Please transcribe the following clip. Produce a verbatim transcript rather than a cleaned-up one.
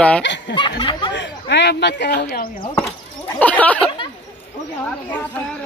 अरे अब मत करो, हो गया हो गया हो गया हो गया हो गया।